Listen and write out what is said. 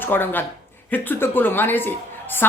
కాదు, హెచ్చు తగ్గులు మానేసి.